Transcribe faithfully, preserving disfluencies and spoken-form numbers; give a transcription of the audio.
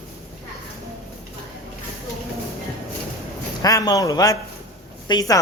ห้าโมงหรือว่าตีสอง.